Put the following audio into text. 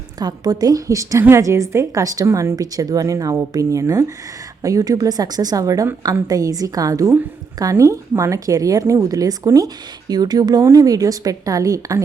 కాకపోతే ఇష్టంగా చేస్తే కష్టం అనిపించదు అని నా ఒపీనియన్. యూట్యూబ్లో సక్సెస్ అవ్వడం అంత ఈజీ కాదు. కానీ మన కెరియర్ని వదిలేసుకుని యూట్యూబ్లోనే వీడియోస్ పెట్టాలి అని.